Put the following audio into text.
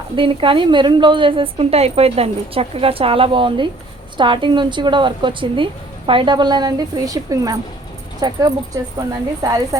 దీనికి కానీ maroon blouse వేసేసుకుంటే అయిపోయిద్దండి చక్కగా. చాలా బాగుంది. స్టార్టింగ్ నుంచి కూడా వర్క్ వచ్చింది. 599 అండి, free shipping ma'am. చక్కగా బుక్ చేసుకోండి అండి శారీస్.